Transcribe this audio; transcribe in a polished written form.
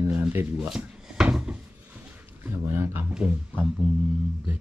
Ini lantai 2. Ya, banyak kampung.